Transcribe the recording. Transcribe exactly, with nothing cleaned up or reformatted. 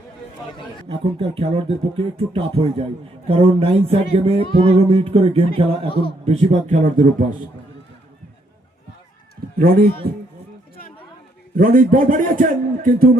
এখনকার খেলোয়াড়দের পক্ষে একটু টাফ হয়ে যায়, কারণ নাইন সাইড গেমে পনেরো মিনিট করে গেম খেলা এখন বেশিরভাগ খেলোয়াড়দের অভ্যাস। রনিত রনিত বল বাড়িয়েছেন কিন্তু।